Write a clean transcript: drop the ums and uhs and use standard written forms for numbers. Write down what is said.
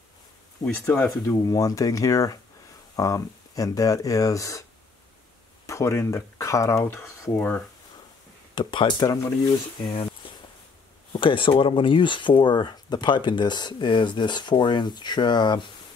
We still have to do one thing here, and that is put in the cutout for the pipe that I'm going to use. And okay, so what I'm going to use for the pipe in this is this 4-inch